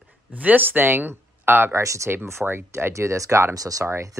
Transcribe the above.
This thing, or I should say even before I do this, God, I'm so sorry.